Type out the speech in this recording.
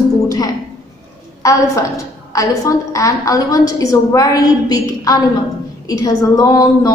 मजबूत हैं। Elephant. Elephant. An elephant is a very big animal. It has a long